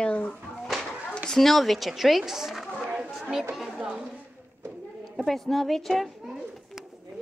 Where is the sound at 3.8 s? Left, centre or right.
Centre.